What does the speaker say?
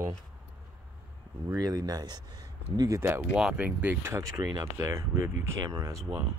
Really nice. And you get that whopping big touchscreen up there, rear view camera as well.